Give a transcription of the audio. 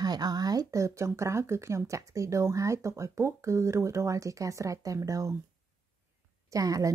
ហើយអស់ហើយ ទៅចុងក្រោយគឺខ្ញុំចាក់ខ្ទិះដូងហើយទុកឲ្យពុះ គឺរួចរាល់ជាការស្រេចតែម្ដង។ ចាឥឡូវ។